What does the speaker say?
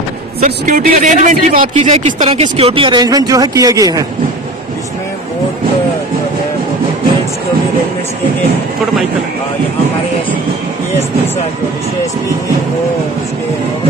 Sir, security arrangement की बात की जाए, किस तरह के सिक्योरिटी अरेंजमेंट जो है किए गए हैं? इसमें बहुत जो है वो सिक्योरिटी अरेंजमेंट्स किए गए हैं। थोड़ा माइक। यहाँ हमारे ASP साहब जो एडिशनल SP हैं, वो इसके।